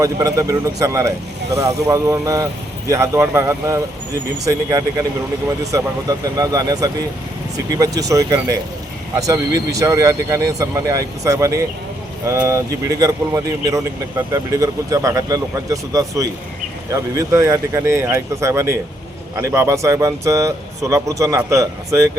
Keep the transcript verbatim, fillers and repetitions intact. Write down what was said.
वाजेपर्यंत मिरवणूक चालणार आहे. तर आजूबाजूनं जे हद्दवाढ भागातनं जे भीमसैनिक या ठिकाणी मिरवणुकीमध्ये सहभाग होतात, त्यांना जाण्यासाठी सिटी बसची सोय करणे, अशा विविध विषयावर या ठिकाणी सन्मान्य आयुक्त साहेबांनी अ, जी बिडी घरकुलमध्ये मिरवणूक निघतात, त्या बिडी घरकुलच्या भागातल्या लोकांच्या सुद्धा सोयी या विविध या ठिकाणी आयुक्त साहेबांनी आणि बाबासाहेबांचं सोलापूरचं नातं असं एक.